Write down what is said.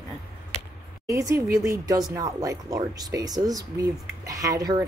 Daisy really does not like large spaces. We've had her in